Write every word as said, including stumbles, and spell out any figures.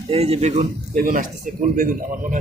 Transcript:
এই যে বেগুন, বেগুন আসতেছে, ফুল বেগুন আমার মনে হয়।